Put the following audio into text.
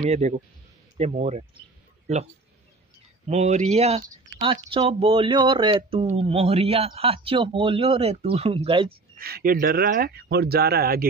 ये देखो, ये मोर है। लो मोरिया आचो बोलियो रे तू, मोरिया आचो बोलियो रे तू। गाइस ये डर रहा है और जा रहा है आगे।